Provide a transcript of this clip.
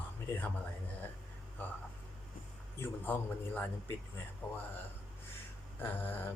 ไม่ได้ทำอะไรนะฮะก็ อยู่บนห้องวันนี้ร้านยังปิดอยู่ไงเพราะว่า